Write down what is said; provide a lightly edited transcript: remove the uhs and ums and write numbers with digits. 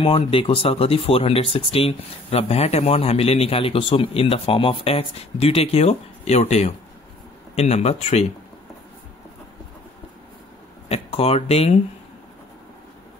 Amount दिएको छ कति? 416। र भ्याट एमाउन्ट हामीले निकालेको छौँ in the form of x। दुइटै के हो? एउटै हो। In number 3, according